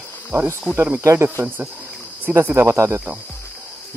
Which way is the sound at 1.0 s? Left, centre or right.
Right.